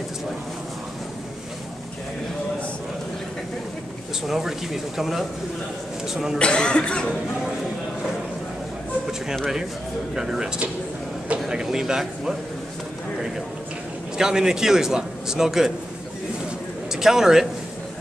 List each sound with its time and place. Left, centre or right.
4.3 s a man's voice: centre
6.3 s speech: centre
10.1 s a man's voice: centre
14.1 s a man's voice: centre
16.9 s a man's voice: centre